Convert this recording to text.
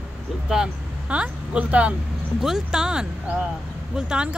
गुलतान। हाँ, गुलतान। गुलतान। हाँ। गुलतान का।